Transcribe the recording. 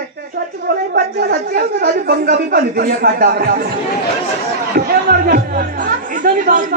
सच बोले, बच्चे सच्चे होंदे, राजू बंगा भी भन्नी तेरियां खाटा पर। ए मर जा, इदां दी बात।